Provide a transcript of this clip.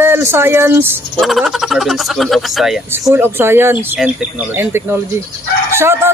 Science, ano ba? Marbel School of Science. School of Science and Technology. And Technology. Shout out.